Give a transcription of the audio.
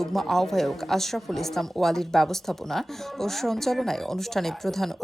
যুগ্ম আহ্বায়ক আশরাফুল ইসলাম ওয়ালির ব্যবস্থাপনা ও সঞ্চালনায় অনুষ্ঠানে প্রধান